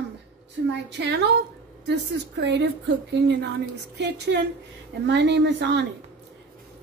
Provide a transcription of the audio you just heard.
To my channel. This is Creative Cooking in Ani's Kitchen, and my name is Ani.